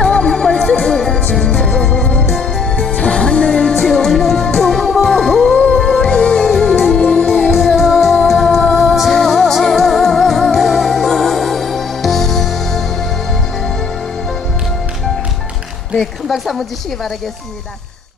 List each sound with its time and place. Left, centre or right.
0.0 s music: centre
0.3 s music: centre
2.9 s music: left; by 7.0 s centre
7.0 s music: centre
7.5 s music: centre
15.9 s music: centre